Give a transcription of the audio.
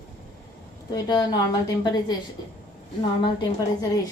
তো এটা নর্মাল টেম্পারেচারে।